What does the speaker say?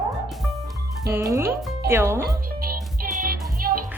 응? 뿅.